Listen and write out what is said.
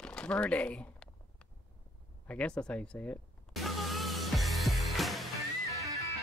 Verde. I guess that's how you say it.